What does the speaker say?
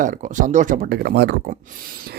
இருக்கும், சந்தோஷப்பட்டுக்கிற மாதிரி இருக்கும்.